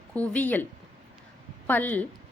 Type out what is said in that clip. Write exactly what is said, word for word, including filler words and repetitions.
குவியல். பல்.